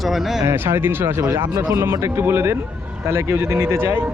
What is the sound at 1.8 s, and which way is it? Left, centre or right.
Speech, right.